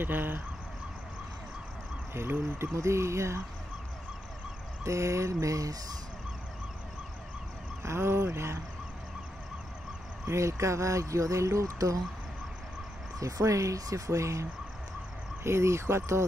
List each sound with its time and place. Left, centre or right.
0.0 s speech: right
2.1 s speech: right
2.7 s speech: right
4.8 s speech: right
7.8 s speech: right
10.2 s speech: right
13.2 s speech: right
15.4 s speech: right